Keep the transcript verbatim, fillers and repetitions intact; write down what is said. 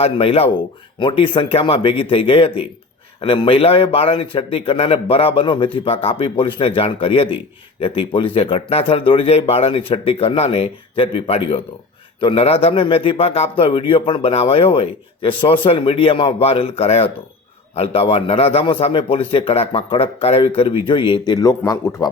જ મહિલાઓ મોટી સંખ્યામાં ભેગી થઈ ગઈ હતી અને મહિલાઓએ બાળાની છટતી કરનારને બરાબરનો મેથીપાક આપી પોલીસને જાણ કરી હતી. જેથી પોલીસે ઘટનાસ્થળ દોડી જઈ બાળાની છટતી કરનારને ઝડપી પાડ્યો હતો. તો નરાધમને મેથીપાક આપતો વિડીયો પણ બનાવાયો હોય, જે સોશિયલ મીડિયામાં વાયરલ કરાયો હતો. હાલ તો આવા નરાધમો સામે પોલીસે કડકમાં કડક કાર્યવાહી કરવી જોઈએ તે લોકમાંગ ઉઠવા.